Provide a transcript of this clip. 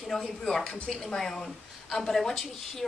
You know Hebrew, are completely my own. But I want you to hear.